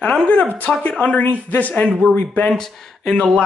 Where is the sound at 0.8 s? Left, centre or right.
Left.